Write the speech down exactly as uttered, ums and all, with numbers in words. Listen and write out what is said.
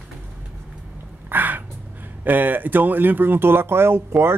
É, então ele me perguntou lá qual é o corte.